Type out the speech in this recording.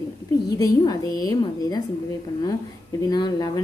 இப்போ இதையும் அதே மாதிரி தான் சிம்பிளிஃபை பண்ணணும். எப்படின்னா 11.